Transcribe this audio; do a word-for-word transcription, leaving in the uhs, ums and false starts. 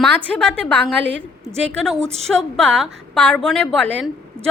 মাছে ভাতে বাঙালির যে কোনো উৎসব বা পার্বণে বলেন।